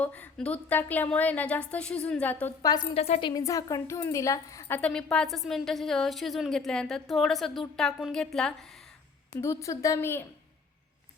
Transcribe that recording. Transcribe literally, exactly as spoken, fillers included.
दूध टाकल्यामुळे ना जास्त शिजून जातो. पाच मिनटासाठी मी झाकण ठेवून दिला. आता मी पाचच मिनटं शिजून घेतल्यानंतर थोडंसं दूध टाकून घेतला. दूधसुद्धा मी.